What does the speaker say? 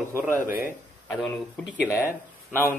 சொல்றாரு, அது உனக்கு பிடிக்கல, நான்.